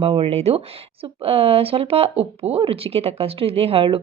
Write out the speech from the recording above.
ಒಳ್ಳೆಯದು. ಸ್ವಲ್ಪ ಉಪ್ಪು ರುಚಿಗೆ ತಕ್ಕಷ್ಟು. ಇಲ್ಲಿ ಹರಳು.